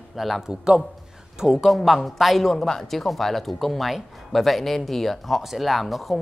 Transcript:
là làm thủ công. Thủ công bằng tay luôn các bạn, chứ không phải là thủ công máy. Bởi vậy nên thì họ sẽ làm nó không.